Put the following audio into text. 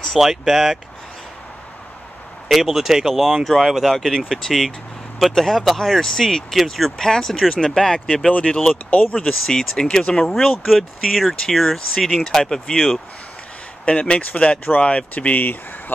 Slight back, able to take a long drive without getting fatigued. But to have the higher seat gives your passengers in the back the ability to look over the seats and gives them a real good theater tier seating type of view. And it makes for that drive to be